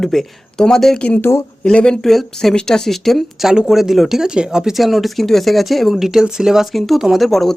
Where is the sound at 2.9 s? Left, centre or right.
Centre.